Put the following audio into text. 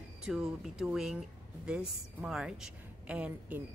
to be doing this March and in